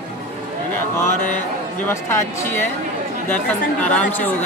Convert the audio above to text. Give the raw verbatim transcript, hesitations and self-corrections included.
है ना, और व्यवस्था अच्छी है, दर्शन आराम से हो गए।